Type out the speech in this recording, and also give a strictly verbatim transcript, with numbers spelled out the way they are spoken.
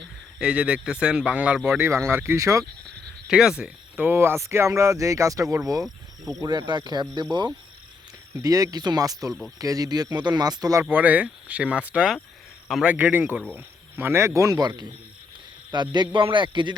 এই যে দেখতেছেন বাংলার বডি, বাংলার কৃষক, ঠিক আছে। তো আজকে আমরা যেই কাজটা করব, পুকুরে একটা খ্যাপ দেব, দিয়ে কিছু মাছ তুলবো। কেজি দুয়েক মতন মাছ তোলার পরে সেই মাছটা আমরা গ্রেডিং করব, মানে গুনবো আর কি। তা দেখবো আমরা এক কেজি।